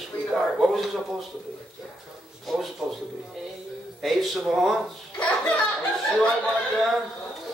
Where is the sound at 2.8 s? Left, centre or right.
Centre.